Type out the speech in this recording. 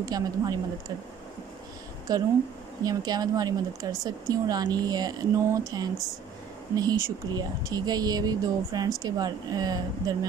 क्या मैं तुम्हारी मदद करूँ या क्या मैं तुम्हारी मदद कर सकती हूँ? रानी, नो thanks, नहीं शुक्रिया। ठीक है, ये भी दो फ्रेंड्स के दरमियान।